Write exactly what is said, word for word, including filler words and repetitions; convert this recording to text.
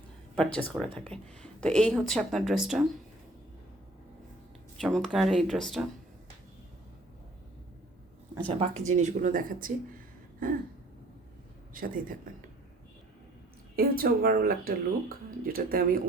Purchase করে থাকে। তো এই হচ্ছে আপনার ড্রেসটা, চমৎকার এই ড্রেসটা। আচ্ছা, বাকি জিনিসগুলো দেখাচ্ছি, হ্যাঁ, সাথেই থাকবেন। এই হচ্ছে ওভারঅল একটা লুক, যেটাতে আমি।